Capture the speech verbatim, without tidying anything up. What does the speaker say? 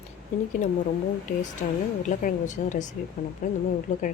இன்றைக்கி நம்ம ரொம்பவும் டேஸ்ட்டான உருளைக்கிழங்கு வச்சு தான் ரெசிபி பண்ண போகிறோம். இந்த மாதிரி உருளைக்கிழங்கு.